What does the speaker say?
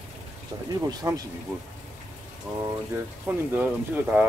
자, 7시 32분. 이제 손님들 음식을 다.